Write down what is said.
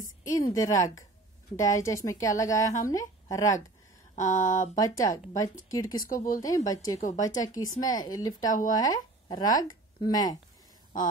In the rug. Dash dash में क्या लगाया हमने? रग। बच्चा, किड किसको बोलते हैं? बच्चे को। बच्चा किस में लिपटा हुआ है? रग में।